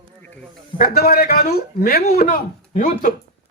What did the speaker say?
పెద్దవారే కాదు, మేము ఉన్నాం యూత్.